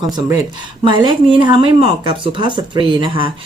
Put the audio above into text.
ความสำเร็จ หมายเลขนี้นะคะไม่เหมาะกับสุภาพสตรีนะคะ